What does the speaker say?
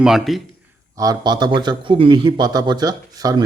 মাটি আর পাতা পচা, খুব মিহি পাতা পচা সার।